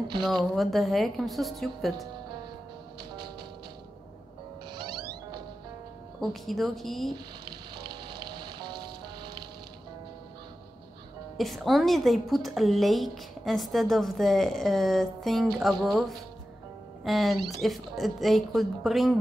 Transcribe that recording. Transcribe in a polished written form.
No, what the heck? I'm so stupid. Okie dokie. If only they put a lake instead of the thing above, and if they could bring